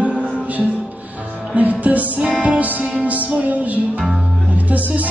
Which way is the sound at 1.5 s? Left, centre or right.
Right.